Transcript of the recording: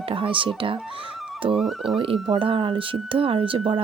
হয় সেটা। তো ওই বড়া আর আলু সিদ্ধ আর ওই যে বড়া।